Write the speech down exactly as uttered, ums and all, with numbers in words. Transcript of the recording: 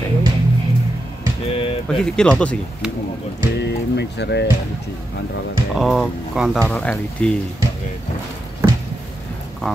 Oh, iki, iki Lotus iki. Di mixer L E D, controller. Oh, kontrol L E D.